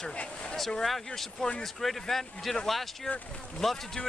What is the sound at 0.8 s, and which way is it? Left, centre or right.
Speech, centre.